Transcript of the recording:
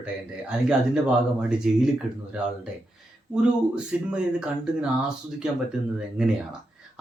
അല്ലെങ്കിൽ അതിന്റെ ഭാഗമായിട്ട് ജയിലിൽ കിടന്ന ഒരാളുടെ ഒരു സിനിമ ഇത് കണ്ടിങ്ങനെ ആസ്വദിക്കാൻ പറ്റുന്നത് എങ്ങനെയാണ്?